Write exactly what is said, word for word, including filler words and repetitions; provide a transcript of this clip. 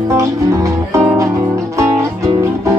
(no speech)